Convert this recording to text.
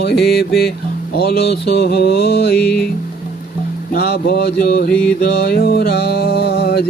ଏବେ অলস হই, না ভজ হৃদয় রাজ।